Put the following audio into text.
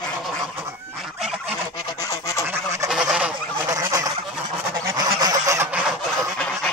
(no speech)